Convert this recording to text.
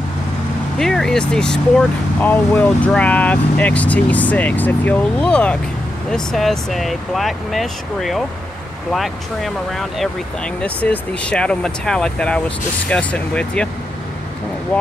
Here is the Sport All-Wheel Drive XT6. If you'll look, this has a black mesh grille, black trim around everything. This is the shadow metallic that I was discussing with you. I'm gonna walk